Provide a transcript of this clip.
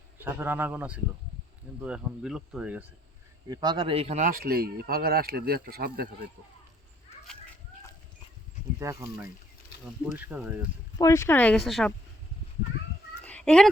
সাপের আনাগোনা ছিল, কিন্তু এখন বিলুপ্ত হয়ে গেছে। এই পাকারে এইখানে আসলেই, এই পাকারে আসলে দু একটা সাপ দেখা যেত, কিন্তু এখন নাই, এখন পরিষ্কার হয়ে গেছে। পরিষ্কার হয়ে গেছে সব এখানে।